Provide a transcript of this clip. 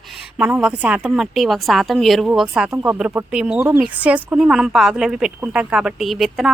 మనం 1% మట్టి, 1% ఎరువు, 1% కొబ్బరి పొట్టు, ఈ మూడు మిక్స్ చేసుకుని మనం పాదులు అవి పెట్టుకుంటాం కాబట్టి విత్తనాలు.